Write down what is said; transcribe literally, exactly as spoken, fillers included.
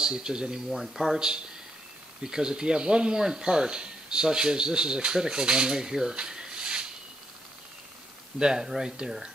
See if there's any worn parts, because if you have one worn part, such as this is a critical one right here, that right there.